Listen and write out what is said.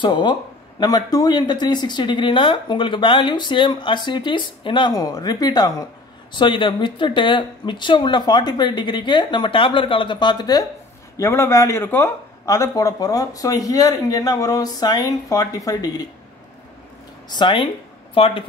So நம்ம 2 into 360 டிகிரினா உங்களுக்கு value same as it is என்ன ஆகும்? ரிப்பீட் ஆகும். ஸோ இதை விட்டுட்டு மிச்சம் உள்ள 45 டிகிரிக்கு நம்ம டேப்லர் காலத்தை பார்த்துட்டு எவ்வளோ வேல்யூ இருக்கோ அதை போட போகிறோம். ஸோ here இங்கே என்ன வரும்? Sine 45 degree, sine 45.